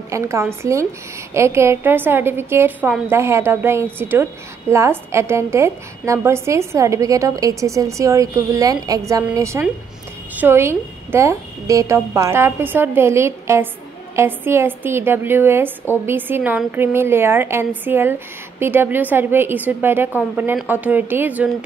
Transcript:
And counselling, a character certificate from the head of the institute last attended. Number 6, certificate of HSLC or equivalent examination showing the date of birth. তাৰপিছত valid SC, ST, EWS, OBC, non creamy layer, NCL, PW certificate issued by the competent authority, যোনটো।